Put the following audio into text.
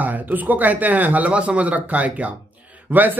है तो उसको कहते हैं हलवा समझ रखा है क्या। वैसे।